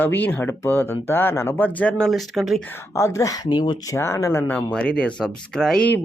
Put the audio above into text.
ಪ್ರವೀಣ್ ಹಡಪದ್ ಅಂತ. ನಾನೊಬ್ಬ ಜರ್ನಲಿಸ್ಟ್ ಕಣ್ರಿ. ಆದರೆ ನೀವು ಚಾನಲನ್ನು ಮರಿದೆ ಸಬ್ಸ್ಕ್ರೈಬ್.